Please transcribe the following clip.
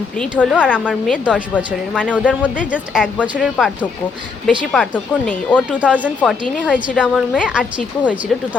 Complete হলো, আর আমার মেয়ে 10 বছরের, মানে ওদের মধ্যে জাস্ট 1 বছরের পার্থক্য, বেশি পার্থক্য নেই। ও 2014-এ হয়েছিল আমার মেয়ে, আর চিকু হয়েছিল।